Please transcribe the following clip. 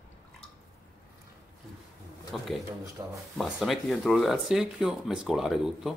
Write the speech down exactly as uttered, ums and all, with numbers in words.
Ok. Quando stava. Basta, metti dentro al secchio, mescolare tutto.